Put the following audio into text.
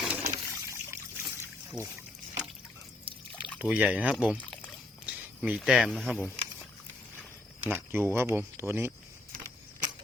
โอ้ ตัวใหญ่นะครับผม มีแต้มนะครับผม หนักอยู่ครับผมตัวนี้